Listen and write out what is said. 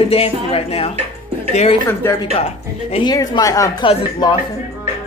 They're dancing right now. Derry from Derpy Pie. And here's my cousin Lawson.